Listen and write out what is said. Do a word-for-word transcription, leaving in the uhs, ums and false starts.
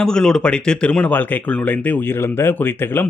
கனவுகளோடு படித்து திருமண வாழ்க்கைக்குள் நுழைந்து உயிரிழந்த குறித்த இளம்.